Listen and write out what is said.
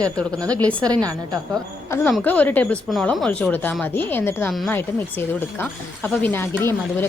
ചേർത്ത് കൊടുക്കുന്നത് ഗ്ലിസറിൻ ആണ് കേട്ടോ. അപ്പോൾ അത് നമുക്ക് 1 ടേബിൾ സ്പൂണോളം ഒഴിച്ചു കൊടുത്താൽ മതി. എന്നിട്ട് നന്നായിട്ട് മിക്സ് ചെയ്ത് കൊടുക്കാം. അപ്പോൾ വിനാഗിരിയും അതുപോലെ